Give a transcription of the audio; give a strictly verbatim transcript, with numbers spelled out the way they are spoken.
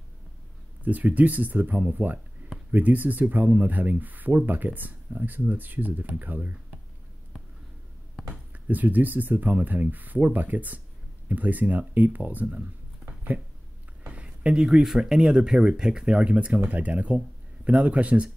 This reduces to the problem of what? It reduces to a problem of having four buckets. Actually, let's choose a different color. This reduces to the problem of having four buckets and placing now eight balls in them. Okay. And do you agree for any other pair we pick, the argument's gonna look identical? But now the question is,